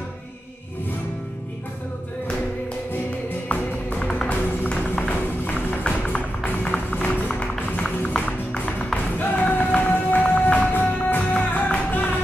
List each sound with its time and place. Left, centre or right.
3.9 s music: centre
9.2 s music: left